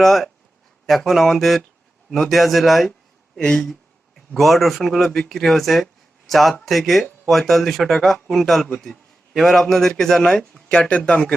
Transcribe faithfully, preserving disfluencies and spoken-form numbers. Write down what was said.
এখন আমাদের নদিয়া জেলায় এই গড় রসুনগুলো বিক্রি হচ্ছে চার থেকে পঁয়তাল্লিশশো টাকা কুইন্টাল প্রতি। এবার আপনাদেরকে জানাই ক্যাটের দাম।